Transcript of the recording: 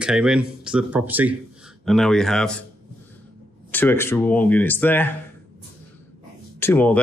Came in to the property, and now we have two extra wall units there, two more there.